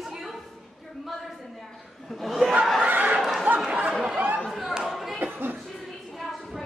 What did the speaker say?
You? Your mother's in there. Yes! Door opening. She doesn't need to now. She's right.